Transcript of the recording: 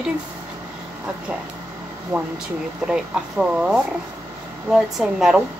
Okay. 1, 2, 3, 4. Let's say metal.